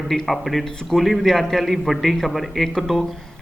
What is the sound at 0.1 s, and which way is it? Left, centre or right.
A man's voice, centre.